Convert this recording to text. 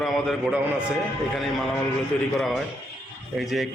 আমাদের গোডাউন আছে, এখানে মালামালগুলো তৈরি করা হয়। এই যে।